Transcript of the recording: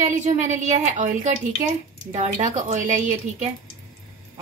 पहले जो मैंने लिया है ऑयल का, ठीक है, डालडा का ऑयल है ये, ठीक है।